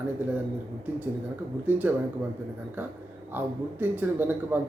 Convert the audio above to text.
నాణ్యత లేదని మీరు గుర్తించింది కనుక, గుర్తించే వెనక్కి పంపింది కనుక, ఆ గుర్తించిన వెనక్కి పంపి.